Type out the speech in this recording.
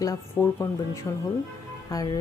Club 4 convention hall. R.